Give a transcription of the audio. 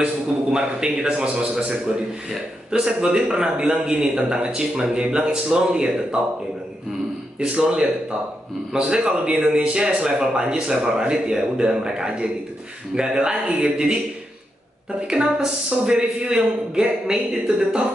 Buku-buku marketing, kita sama-sama suka Seth Godin. Terus Seth Godin pernah bilang gini tentang achievement, dia bilang, "It's lonely at the top," dia bilang gitu. "It's lonely at the top." Maksudnya kalau di Indonesia selevel Pandji, selevel Radit, ya udah mereka aja gitu. Nggak ada lagi gitu. Jadi tapi kenapa so very few yang get made it to the top?